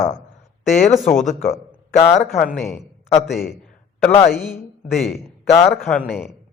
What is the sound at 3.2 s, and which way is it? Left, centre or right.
Speech, centre.